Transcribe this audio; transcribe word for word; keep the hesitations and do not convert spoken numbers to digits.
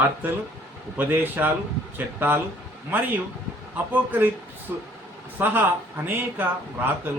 వార్తలు, ఉపదేశాలు, చట్టాలు మరియు అపోకలిప్స్ సహా అనేక వ్రాతలు.